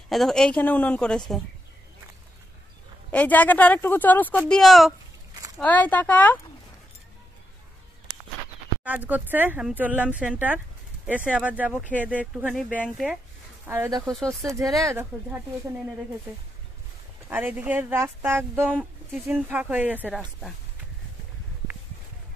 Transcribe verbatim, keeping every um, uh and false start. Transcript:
এই দেখো এইখানে উনুন করেছে। এই জায়গাটা আর একটুকু চরস করে দিও। ওই তাকাও, কাজ করছে। আমি চললাম সেন্টার, এসে আবার যাব খেয়ে দিয়ে একটুখানি ব্যাংকে। আর ওই দেখো সর্ষে ঝেড়ে দেখো ঝাঁটি এখানে এনে রেখেছে। আর এদিকে রাস্তা একদম চিচিন ফাঁক হয়ে গেছে রাস্তা।